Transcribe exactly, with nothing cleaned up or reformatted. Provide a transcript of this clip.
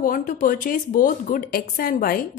Want to purchase both good X and Y.